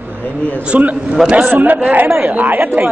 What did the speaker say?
सुन्नत नहीं, सुन्नत है ना, आयत है।